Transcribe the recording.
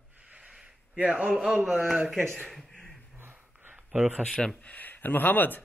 Yeah, all cash. Baruch Hashem. And Muhammad.